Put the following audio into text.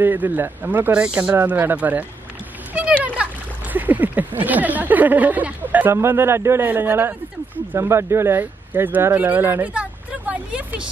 ഇതില്ല, നമ്മൾ കുറെ കണ്ടതാന്ന് വേണം പറയാം. സംഭവം എന്തായാലും അടിപൊളിയായില്ല, ഞങ്ങളെ സംഭവം അടിപൊളിയായി ഗൈസ്, വേറെ ലെവലാണ്. വലിയ.